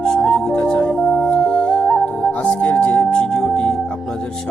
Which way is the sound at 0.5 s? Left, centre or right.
Left.